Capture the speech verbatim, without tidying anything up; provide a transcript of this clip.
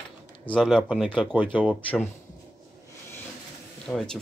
Заляпанный какой-то, в общем. Давайте.